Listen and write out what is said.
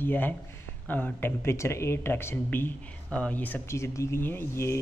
दिया है, टेम्परेचर ए, traction B, ये सब चीज़ें दी गई हैं। ये।